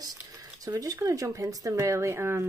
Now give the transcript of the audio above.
So we're just going to jump into them really and